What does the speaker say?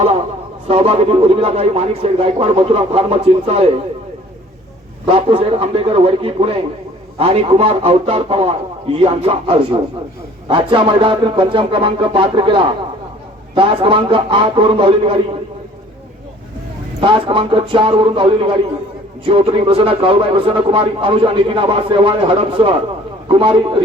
सहभागी उर्मिलाताई माणिक शेठ गायकवाड, मथुरा फार्म चिंचाळे, बापूसेठ आंबेकर, वडकी, पुणे आणि कुमार अवतार पवार यांचा अर्जुन. आजच्या मैदानातील पंचम क्रमांक पात्र केला. तास क्रमांक 8 वरून धावलेली गाडी, तास क्रमांक 4 वरून धावलेली गाडी ज्योतिर्लिंग प्रसन्न काळूबाई प्रसन्न कुमारी अनुजा नितीन आबा सेवाळे, हडपसर, कुमारी.